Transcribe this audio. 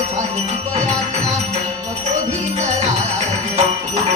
छान चिपळ्या विना नको भीतराज.